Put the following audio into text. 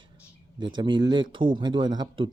เดี๋ยวจะมีเลขทูบให้ด้วยนะครับจุด